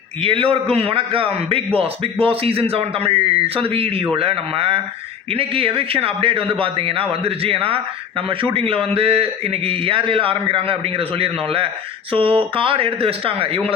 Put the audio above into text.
எல்லோருக்கும் வணக்கம். Bigg Boss season 7 Tamil. So அந்த வீடியோவில் நம்ம இன்னைக்கு எவிக்ஷன் அப்டேட் வந்து பார்த்தீங்கன்னா வந்துருச்சு. ஏன்னா நம்ம ஷூட்டிங்கில் வந்து இன்னைக்கு ஏர்லியில் ஆரம்பிக்கிறாங்க அப்படிங்கிற சொல்லியிருந்தோம்ல. ஸோ கார்டு எடுத்து வச்சிட்டாங்க. இவங்களை.